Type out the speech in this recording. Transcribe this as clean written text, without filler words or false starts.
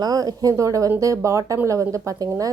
இதோட வந்து பாட்டமில் வந்து பார்த்திங்கன்னா.